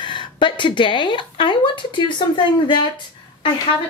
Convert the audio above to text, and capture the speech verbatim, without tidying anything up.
But today I want to do something that I haven't